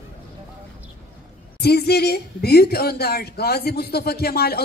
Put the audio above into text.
Sizleri Büyük Önder Gazi Mustafa Kemal.